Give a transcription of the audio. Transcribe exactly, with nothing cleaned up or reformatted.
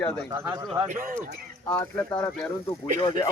આ એટલે તારા ભેરું તું ભૂલ્યો છે.